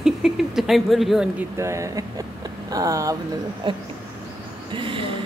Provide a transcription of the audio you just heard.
Timer भी on किया होया है। हाँ, अब नजर।